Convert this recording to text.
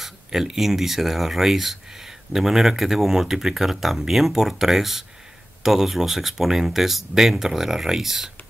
el índice de la raíz, de manera que debo multiplicar también por 3 todos los exponentes dentro de la raíz.